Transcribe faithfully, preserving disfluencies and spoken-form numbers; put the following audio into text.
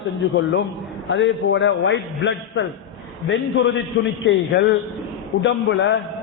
செஞ்சு கொள்ளும். அதே போல white blood cell, வெண்குருதி துணிக்கைகள் உடம்புல.